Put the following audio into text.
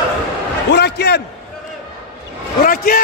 Uraken! Uraken!